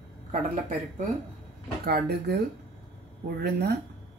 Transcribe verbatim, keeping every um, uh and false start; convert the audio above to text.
കടലപ്പരിപ്പ്, കടുക്, ഉഴുന്ന്.